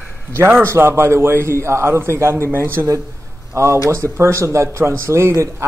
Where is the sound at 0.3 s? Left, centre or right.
Right.